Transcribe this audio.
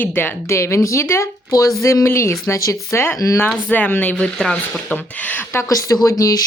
Де він їде? По землі, значить, це наземний вид транспорту. Також сьогодні.